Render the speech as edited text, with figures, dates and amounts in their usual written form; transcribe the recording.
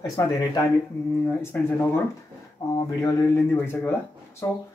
यसमा धेरै time spend चाहिँ नगरौँ, भिडियो अलि लेन्दी भइसक्यो होला। सो।